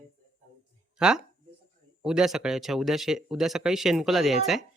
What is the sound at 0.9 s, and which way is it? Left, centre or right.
Speech, centre.